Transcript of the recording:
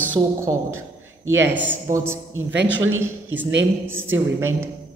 So-called. Yes, but eventually his name still remained.